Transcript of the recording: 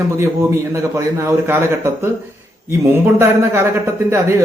പുതിയ ഭൂമി എന്നൊക്കെ പറയുന്ന ആ ഒരു കാലഘട്ടത്ത് ഈ മുമ്പുണ്ടായിരുന്ന കാലഘട്ടത്തിന്റെ അതേ